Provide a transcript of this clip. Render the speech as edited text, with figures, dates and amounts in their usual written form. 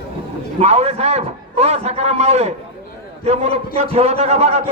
मावळे साहेब, ओ सखाराम मावळे, ते मुलं ते खेळत का बघा.